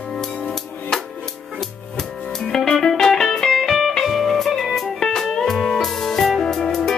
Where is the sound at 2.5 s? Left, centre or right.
Centre.